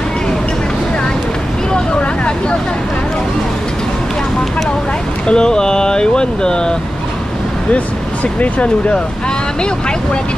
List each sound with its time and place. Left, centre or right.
5.2 s speech: left
7.7 s speech: left